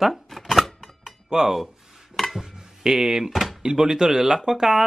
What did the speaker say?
Wow. E il bollitore dell'acqua calda.